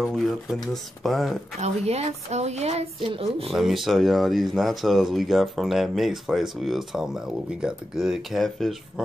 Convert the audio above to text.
We up in the spot. Oh yes, oh yes. And ooh, let me show y'all these nachos we got from that mix place we was talking about where we got the good catfish from.